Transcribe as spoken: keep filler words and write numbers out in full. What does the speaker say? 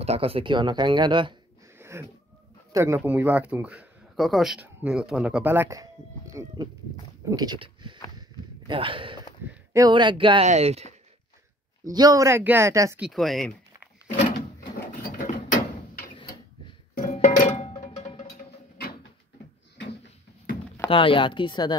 Azt, hogy ki vannak engedve. Tegnap amúgy vágtunk kakast, még ott vannak a belek. Kicsit. Ja. Jó reggelt! Jó reggelt, eszkikoim! Táját kiszedem.